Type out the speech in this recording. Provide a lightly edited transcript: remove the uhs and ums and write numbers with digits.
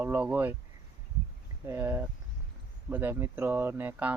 Vlog હોય એટલે બધા મિત્રોને કામ.